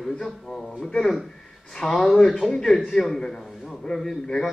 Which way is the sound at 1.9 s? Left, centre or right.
Centre.